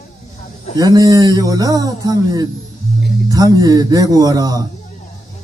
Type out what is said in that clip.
ယန့ၣ်ယအိၣ်လၢထါမ့ၢ်ဒဲကဝီၤဒီး